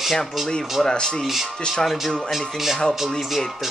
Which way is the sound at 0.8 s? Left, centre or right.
Centre.